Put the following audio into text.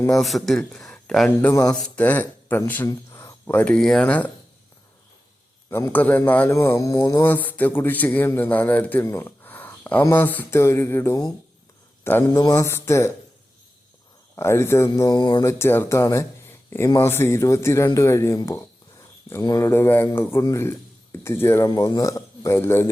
മാസത്തിൽ 2 മാസത്തെ പെൻഷൻ വരികയാണ്. നമുക്കറിയാം, 3 മാസത്തെ കുടിശ്ശികയുണ്ട് 4800. ആ മാസത്തെ ഒരു ഗഡുവും 2 മാസത്തെ 1100 കൂടെ ചേർത്താണ് ഈ മാസം 22 കഴിയുമ്പോൾ നിങ്ങളുടെ ബാങ്ക് അക്കൗണ്ടിൽ എത്തിച്ചേരാൻ പോകുന്ന. എല്ലാവരും.